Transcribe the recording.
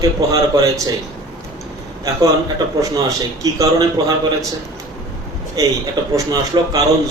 প্রহার করেছে। এখন একটা প্রশ্ন আসে, কি কারণে প্রহার করেছে? এই একটা প্রশ্ন আসলো, কারণ।